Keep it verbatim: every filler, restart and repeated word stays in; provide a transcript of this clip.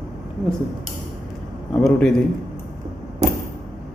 ঠিক আছে, আবার উঠিয়ে দিই।